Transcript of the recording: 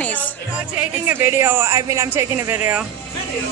Not taking a video. I mean, I'm taking a video.